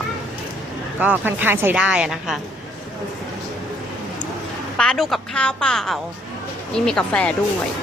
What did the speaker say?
ก็ค่อนข้างใช้ได้อะนะคะ ป้าดูกับข้าวเปล่า นี่มีกาแฟด้วย